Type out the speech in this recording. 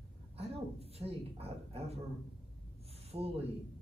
I don't think I've ever fully